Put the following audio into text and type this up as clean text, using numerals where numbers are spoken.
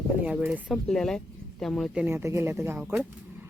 पण यावेळेस संपलेला आहे, त्यामुळे त्यांनी आता गेल्या तर गावाकडं.